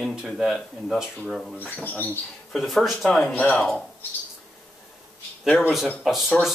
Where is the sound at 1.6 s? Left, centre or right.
Left.